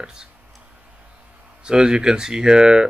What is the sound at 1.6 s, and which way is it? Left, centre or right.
Speech, centre.